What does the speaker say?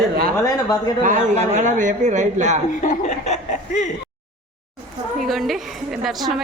ఎవరైనా బతికేటోళ్ళు. ఎవరైనా చెప్పి రైట్లా. ఇగోండి దర్శనం.